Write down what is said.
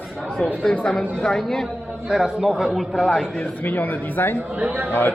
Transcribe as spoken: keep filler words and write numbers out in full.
Są w tym samym designie. Teraz nowe Ultralight, jest zmieniony design. Ale